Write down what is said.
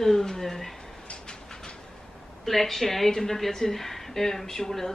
Black Cherry, dem der bliver til chokolade.